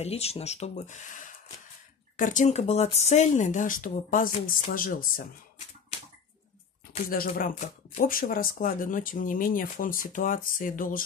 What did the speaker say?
Лично, чтобы картинка была цельной, да, чтобы пазл сложился. Пусть даже в рамках общего расклада, но тем не менее фон ситуации должен.